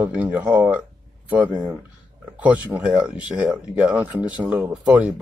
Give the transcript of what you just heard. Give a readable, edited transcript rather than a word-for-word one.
In your heart for them. Of course you got unconditional love before they